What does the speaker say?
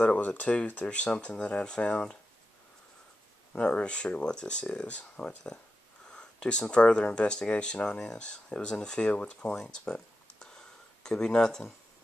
Thought it was a tooth or something that I'd found. I'm not really sure what this is. I'll have to do some further investigation on this. It was in the field with the points, but could be nothing.